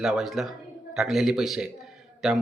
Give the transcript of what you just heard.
लावायला टाकलेले पैसे आहेत. त्या.